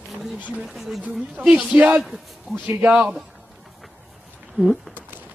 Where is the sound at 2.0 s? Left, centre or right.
Centre.